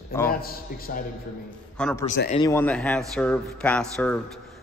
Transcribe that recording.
And that's exciting for me. 100%. Anyone that has served, past served,